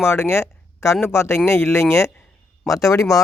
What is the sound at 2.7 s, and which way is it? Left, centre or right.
Speech, left.